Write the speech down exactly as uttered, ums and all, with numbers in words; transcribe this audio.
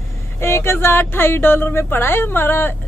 एक हजार अट्ठाईस डॉलर में पड़ा है हमारा।